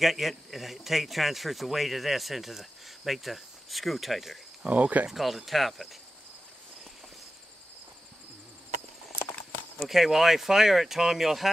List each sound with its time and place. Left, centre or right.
0.0 s speech: centre
4.6 s speech: right
5.1 s speech: centre
9.2 s clip-clop: left
9.8 s speech: centre